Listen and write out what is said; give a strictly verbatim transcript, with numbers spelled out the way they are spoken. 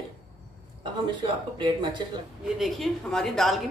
अब हम इसको आपको प्लेट में अच्छे से, ये देखिए हमारी दाल की।